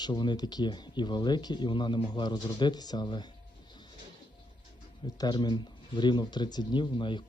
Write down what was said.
Що вони такі і великі, і вона не могла розродитися, але термін рівно в 30 днів вона їх.